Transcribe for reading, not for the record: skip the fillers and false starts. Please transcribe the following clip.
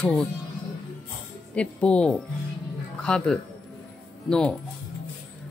そう。で、棒、カブ、ノー。